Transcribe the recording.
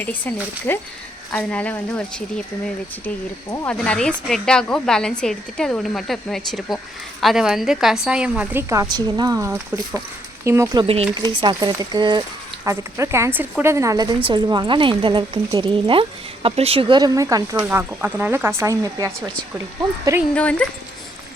Medicine இருக்குது. அதனால் வந்து ஒரு செடி எப்பவுமே வச்சுட்டே இருப்போம். அது நிறைய ஸ்ப்ரெட் ஆகும். பேலன்ஸ் எடுத்துகிட்டு அது ஒன்று மட்டும் எப்பவுமே வச்சுருப்போம். அதை வந்து கஷாயம் மாதிரி காய்ச்சியெல்லாம் குடிப்போம். ஹீமோக்ளோபின் இன்க்ரீஸ் ஆகிறதுக்கு, அதுக்கப்புறம் கேன்சர் கூட அது நல்லதுன்னு சொல்லுவாங்க. ஆனால் எந்த அளவுக்குன்னு தெரியல. அப்புறம் சுகருமே கண்ட்ரோல் ஆகும். அதனால் கஷாயம் எப்பயாச்சும் வச்சு குடிப்போம். அப்புறம் இங்கே வந்து.